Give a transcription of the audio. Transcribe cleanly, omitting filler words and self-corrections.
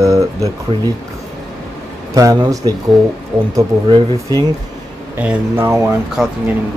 The acrylic panels, they go on top of everything, and now I'm cutting and